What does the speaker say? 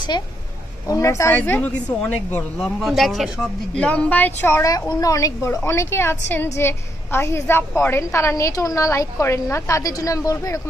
ওড়নাটা আসবে কিন্তু অনেক বড়, লম্বা দেখেন সব দিক দিয়ে লম্বায় চড়া ওড়না অনেক বড়। অনেকে আছেন যে হিজাব পরেন, তারা নেট ওড়না লাইক করেন না, তাদের জন্য আমি বলবো এরকম।